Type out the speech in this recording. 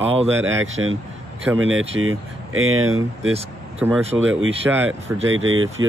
All that action coming at you, and this commercial that we shot for JJ. If you